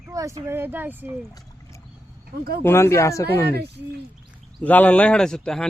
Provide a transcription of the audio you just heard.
Conan দি আছে, Conan দি জালালাই হারাইছে।